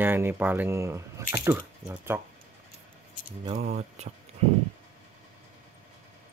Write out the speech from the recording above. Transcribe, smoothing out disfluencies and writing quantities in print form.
Ini paling, aduh, nyocok.